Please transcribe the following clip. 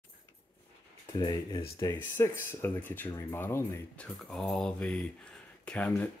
Today is day 6 of the kitchen remodel, and they took all the cabinet